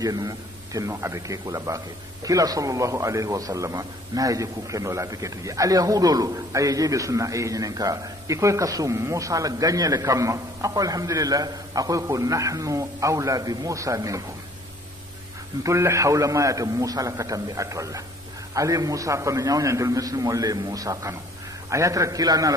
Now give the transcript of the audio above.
Je nuŋ, teŋ nuŋ a be ke kuu la baake. Kiilaa sallallahu alayhi wa sallam, niŋ a ye i je kuu kendoo la, a buka i tu jee. Alyahuudoolu, a ye i je i be suŋ na, a ye i ɲininkaa. I ko i ka suŋ Muusa la gaɲee le kamma. A ko alhamdulillah. A ko i ko nahnu awla bi Musa minkum. Ntolu le hawulamayaata Muusa la ka tambi atolu la. Ali ye Muusa kanu ɲaa wo ɲaa, ntolu misilimoolu le ye Muusa kanu. A ye a tara kiilaa niŋ a la